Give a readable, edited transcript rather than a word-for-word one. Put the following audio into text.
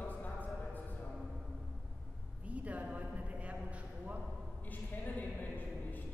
Aus Nazareth zusammen. Wieder leugnete er und schwor: Ich kenne den Menschen nicht.